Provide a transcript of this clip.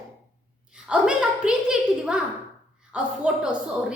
ಅವ್ರ ಮೇಲೆ ನಾವು ಪ್ರೀತಿ ಇಟ್ಟಿದೀವಾ? ಅವ್ರ ಫೋಟೋಸು, ಅವ್ರ.